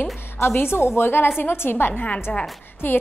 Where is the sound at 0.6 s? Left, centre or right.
Left.